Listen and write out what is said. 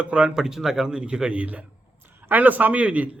ഖുർആൻ പഠിച്ചുണ്ടാക്കാനൊന്നും എനിക്ക് കഴിയില്ല, അതിനുള്ള സമയം ഇനിയില്ല.